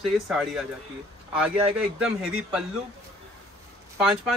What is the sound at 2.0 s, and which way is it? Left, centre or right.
Speech, centre.